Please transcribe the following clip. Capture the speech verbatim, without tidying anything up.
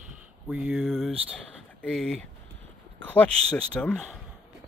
We used a clutch system.